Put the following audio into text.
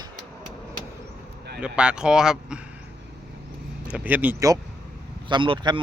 เรือปากคอครับ แต่เพชรนี่จบ สำรวจคัน